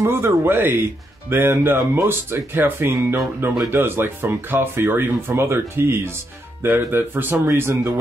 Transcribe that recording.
Smoother way than most caffeine normally does, like from coffee or even from other teas. That for some reason the